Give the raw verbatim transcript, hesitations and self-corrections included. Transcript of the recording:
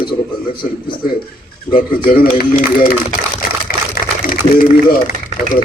ఒక పది లక్షలు ఇప్పిస్తే డాక్టర్ జగన్ అగిలినేని గారి పేరు మీద అక్కడ.